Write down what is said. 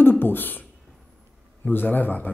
Do poço, nos elevar para